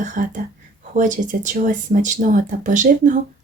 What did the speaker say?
Хата. Хочеться чогось смачного та поживного.